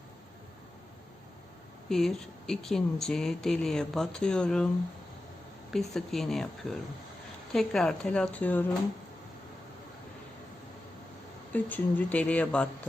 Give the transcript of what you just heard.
Bir, ikinci deliğe batıyorum. Bir sık iğne yapıyorum. Tekrar tel atıyorum. Üçüncü deliğe battım.